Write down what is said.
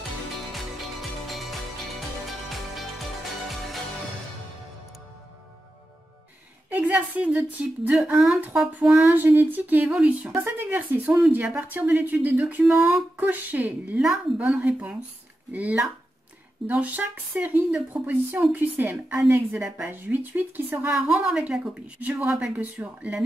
Exercice de type 2-1, 3 points, génétique et évolution. Dans cet exercice, on nous dit à partir de l'étude des documents, cocher la bonne réponse, là, dans chaque série de propositions au QCM, annexe de la page 8-8 qui sera à rendre avec la copie. Je vous rappelle que sur la